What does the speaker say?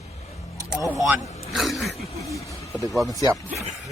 โอ้ฮอน ประดึกว่ามันเสียบ